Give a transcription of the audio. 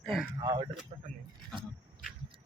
হ্যাঁ, ওইটা তো সমস্যা নেই। হ্যাঁ।